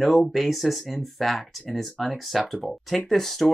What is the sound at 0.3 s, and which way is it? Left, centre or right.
Speech, centre.